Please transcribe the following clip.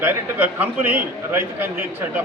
డైరెక్ట్గా కంపెనీ రైతుకు అందించే.